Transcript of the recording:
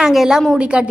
நாங்கள் எல்லாம் மூடி கட்டி.